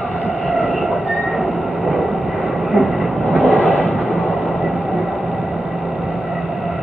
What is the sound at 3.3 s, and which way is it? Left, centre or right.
Vehicle, right.